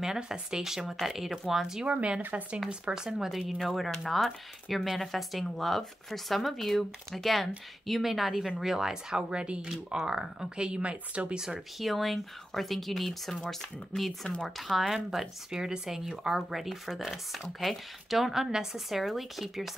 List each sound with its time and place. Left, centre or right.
0.0 s speech: centre
1.9 s speech: right
2.9 s speech: centre
9.3 s speech: right
11.8 s speech: centre
15.0 s speech: centre
18.9 s speech: centre